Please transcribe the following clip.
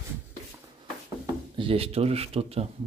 Здесь тоже что-то.